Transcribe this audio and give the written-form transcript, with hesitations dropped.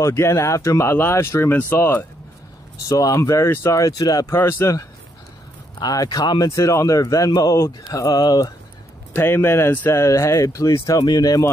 Again after my live stream and saw it. So I'm very sorry to that person. I commented on their Venmo payment and said, hey, please tell me your name on